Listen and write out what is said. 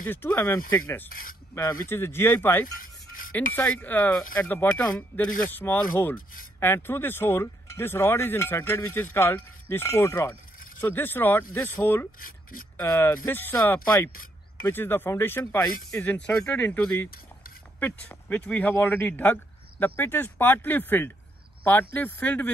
It is 2 mm thickness, which is a GI pipe. Inside at the bottom there is a small hole, and through this hole this rod is inserted, which is called the support rod. So this rod, this hole, this pipe, which is the foundation pipe, is inserted into the pit which we have already dug. The pit is partly filled.